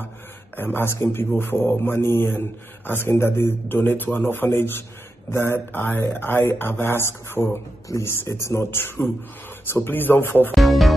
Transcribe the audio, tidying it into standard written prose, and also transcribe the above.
I'm asking people for money and asking that they donate to an orphanage that I have asked for. Please, it's not true. So please don't fall for.